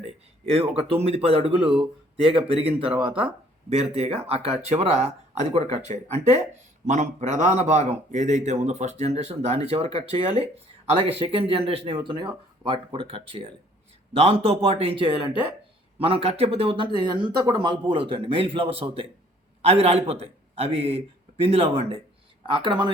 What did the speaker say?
ఒక 9-10 అడుగులు తీగ పెరిగిన తర్వాత బీరతీగ అక్కడ చివర అది కూడా కట్ చేయాలి. అంటే మనం ప్రధాన భాగం ఏదైతే ఉందో ఫస్ట్ జనరేషన్ దాన్ని చివర కట్ చేయాలి. అలాగే సెకండ్ జనరేషన్ ఏమవుతున్నాయో వాటిని కూడా కట్ చేయాలి. దాంతోపాటు ఏం చేయాలంటే మనం కట్ చేయకపోతే ఏమవుతుందంటే ఇదంతా కూడా మగ పువ్వులు అవుతాయండి, మెయిల్ ఫ్లవర్స్ అవుతాయి, అవి రాలిపోతాయి, అవి పిందులు అవ్వండి. అక్కడ మనం.